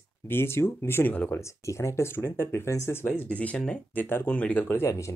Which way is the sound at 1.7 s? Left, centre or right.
Left.